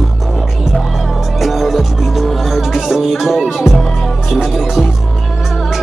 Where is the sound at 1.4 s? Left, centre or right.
Centre.